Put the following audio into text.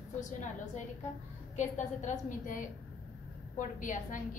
Fusional o sérica, que esta se transmite por vía sanguínea.